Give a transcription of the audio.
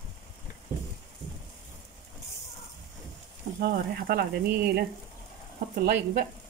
الله، الريحة طالعه جميلة. حط اللايك بقى.